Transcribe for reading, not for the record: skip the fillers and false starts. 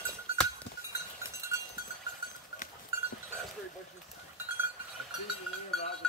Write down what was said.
Raspberry bushes. I see the name of.